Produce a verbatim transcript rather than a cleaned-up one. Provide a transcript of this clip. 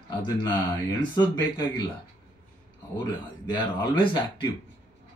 ಅದನ್ನು ಎಣಿಸೋದು ಬೇಕಾಗಿಲ್ಲ. ಅವರು they are always active.